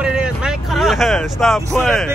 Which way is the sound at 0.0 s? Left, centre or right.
Centre.